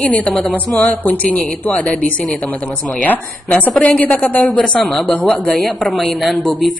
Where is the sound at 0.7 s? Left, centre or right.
Left.